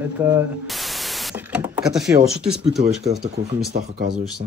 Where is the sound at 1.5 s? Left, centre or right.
Centre.